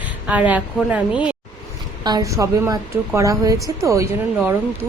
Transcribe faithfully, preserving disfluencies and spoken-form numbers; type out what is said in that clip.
আর এখন আমি আর সবে মাত্র করা হয়েছে তো ওই জন্য নরম।